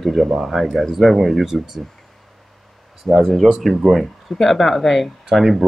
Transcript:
Told you about hi guys. It's not even a YouTube thing. It's not, as in, just keep going. Forget about they. Tiny bro.